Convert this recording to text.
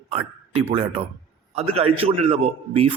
അടിപൊളിയാട്ടോ. അത് കഴിച്ചുകൊണ്ടിരുന്നപ്പോൾ ബീഫ്.